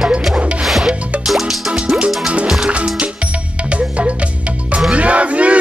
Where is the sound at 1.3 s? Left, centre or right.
Centre.